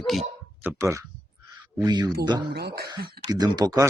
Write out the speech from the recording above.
Який тепер уют, да? Полумрак. Підемо покажемо.